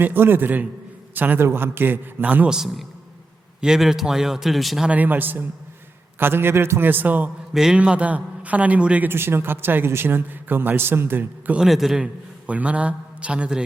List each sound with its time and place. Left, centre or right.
0.0 s a man's voice: right
2.5 s speech: centre
4.9 s a man's voice: right
7.5 s speech: centre
7.8 s a man's voice: centre
9.0 s a man's voice: right
11.5 s speech: centre
11.9 s a man's voice: centre